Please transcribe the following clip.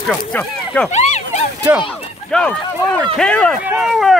Go, go, go, go, go, forward, Kayla, forward!